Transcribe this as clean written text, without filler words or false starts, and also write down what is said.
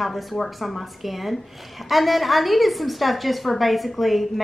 How this works on my skin. And then I needed some stuff just for basically